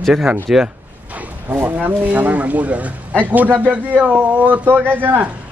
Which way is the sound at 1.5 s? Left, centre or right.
Right.